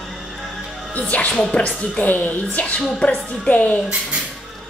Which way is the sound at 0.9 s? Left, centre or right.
Left.